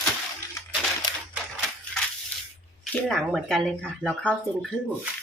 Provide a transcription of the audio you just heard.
ที่หลังเหมือนกันเลยค่ะ เราเข้าเซนครึ่ง